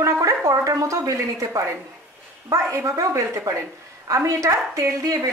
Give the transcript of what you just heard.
করে পরোটার মতো বেলে নিতে পারেন বা এভাবেও বেলতে পারেন। আমি এটা তেল দিয়ে।